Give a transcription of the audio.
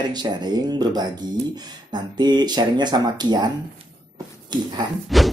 Sharing-sharing, berbagi. Nanti sharingnya sama Kian. Kian.